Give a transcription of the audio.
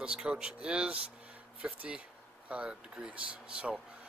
This coach is 50 degrees. So.